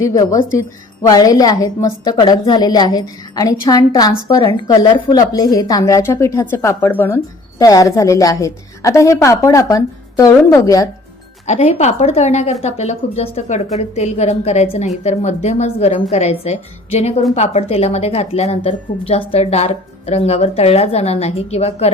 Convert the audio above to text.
व्यवस्थित वाळलेले आहेत, मस्त कडक झालेले आहेत आणि छान ट्रान्सपरंट कलरफुल आपले हे तांदळाच्या पिठाचे पापड बनून तयार झालेले आहेत. आता हे पापड आपण तळून बघूयात. आता हे पापड तळण्याकरता आपल्याला खूप जास्त कडकडीत तेल गरम करायचं नाही, तर मध्यमच गरम करायचं आहे, जेणेकरून पापड तेलामध्ये घातल्यानंतर खूप जास्त डार्क रंगावर तळला जाणार नाही किंवा.